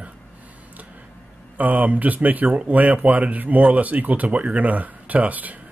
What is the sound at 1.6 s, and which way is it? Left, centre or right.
Speech, right.